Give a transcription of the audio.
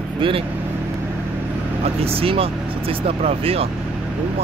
Verem aqui em cima, não sei se dá pra ver, ó. Uma